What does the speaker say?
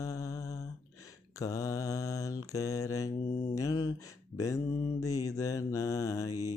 കാൽകരങ്ങൾ ബന്ധിതനായി.